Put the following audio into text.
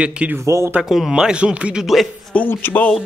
Aqui de volta com mais um vídeo do eFootball.